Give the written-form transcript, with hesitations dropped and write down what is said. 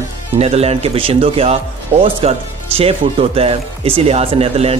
Netherlands के बाशिंदों का औसत कद 6 फुट होता है। इसी लिहाज से नीदरलैंड।